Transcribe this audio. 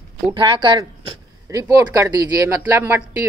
उठाकर रिपोर्ट कर दीजिए, मतलब मट्टी।